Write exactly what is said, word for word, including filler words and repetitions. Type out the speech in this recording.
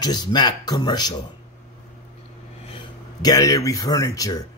Mattress Mack commercial. Gallery Furniture.